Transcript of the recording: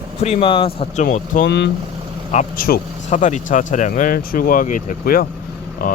프리마 4.5톤 압축 사다리차 차량을 출고하게 됐고요.